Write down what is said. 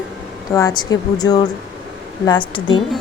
তো আজকে পুজোর লাস্ট দিন।